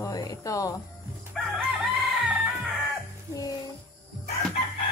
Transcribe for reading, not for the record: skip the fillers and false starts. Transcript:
So, ito. Here.